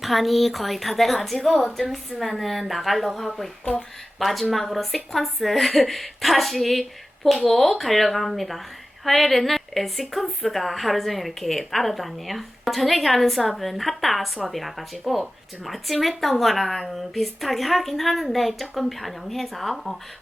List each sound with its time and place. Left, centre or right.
0.0 s a woman's voice: centre
3.6 s speech: left
4.2 s a woman's voice: centre